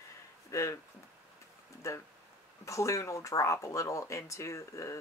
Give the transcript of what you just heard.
The balloon will drop a little into the